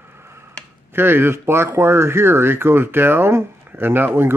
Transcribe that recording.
Okay, this black wire here, it goes down, and that one